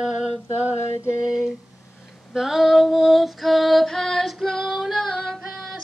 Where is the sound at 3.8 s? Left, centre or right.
Centre.